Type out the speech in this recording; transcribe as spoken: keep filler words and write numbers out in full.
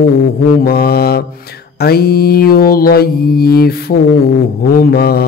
അയ്യുളയ്യിഫൂഹുമാ.